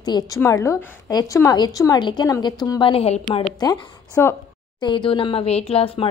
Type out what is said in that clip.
ಹೆಚ್ಚು ಮಾಡಲಿಕ್ಕೆ ನಮಗೆ ತುಂಬಾ ಹೆಲ್ಪ್ ಮಾಡುತ್ತೆ. ಸೊ ಇದು ನಮ್ಮ ವೆಯ್ಟ್ ಲಾಸ್.